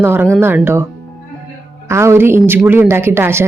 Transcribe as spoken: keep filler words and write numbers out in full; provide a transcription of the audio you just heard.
ഉറങ്ങുന്ന കണ്ടോ? ആ ഒരു ഇഞ്ചിപ്പുളി ഉണ്ടാക്കിയിട്ട് ആശാൻ.